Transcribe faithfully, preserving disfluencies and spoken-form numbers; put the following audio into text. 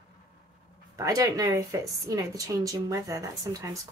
But I don't know if it's, you know, the change in weather that sometimes